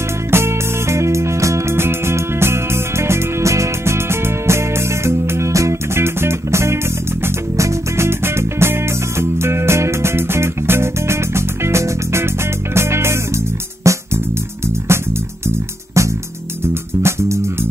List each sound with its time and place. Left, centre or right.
0.3 s music: right